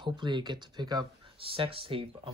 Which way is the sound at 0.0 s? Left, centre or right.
Centre.